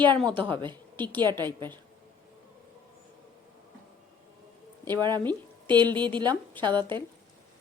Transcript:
টিকিয়ার মতো হবে, টিকিয়া টাইপের। এবার আমি তেল দিয়ে দিলাম, সাদা তেল।